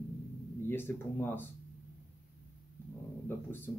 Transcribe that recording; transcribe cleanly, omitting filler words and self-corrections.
Если бы у нас, допустим,